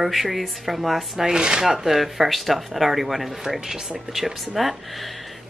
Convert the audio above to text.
Groceries from last night, not the fresh stuff that already went in the fridge, just like the chips and that.